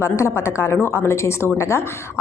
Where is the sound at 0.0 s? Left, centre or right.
Left.